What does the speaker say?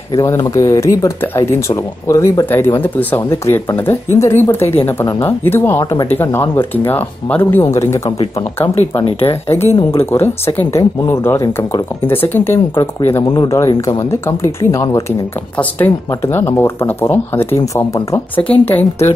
இது வந்து நமக்கு ரீபர்த் ஐடின்னு சொல்லுவோம். ஒரு ரீபர்த் ஐடி வந்து புதுசாக வந்து கிரியேட் பண்ணுது. இந்த ரீபர்த் ஐடி என்ன பண்ணும்னா இதுவும் ஆட்டோமேட்டிக்காக நான் ஒர்க்கிங்காக மறுபடியும் உங்க ரிங்கை கம்ப்ளீட் பண்ணும். கம்ப்ளீட் பண்ணிட்டு அகைன் உங்களுக்கு ஒரு second time $300 income கொடுக்கும். இந்த செகண்ட் டைம் கொடுக்கக்கூடிய அந்த $300 இன்கம் வந்து completely non working income. First time மட்டும்தான் நம்ம ஒர்க் பண்ண போறோம், அந்த டீம் ஃபார்ம் பண்றோம். Second time third